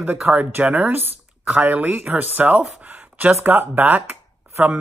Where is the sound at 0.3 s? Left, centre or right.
Right.